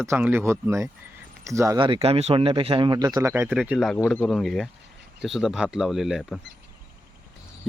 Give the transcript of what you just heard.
चांगली होत नाही. जागा रिकामी सोडण्यापेक्षा आम्ही म्हटलं चला काहीतरी याची लागवड करून घेऊया. ते सुद्धा भात लावलेलं आहे आपण.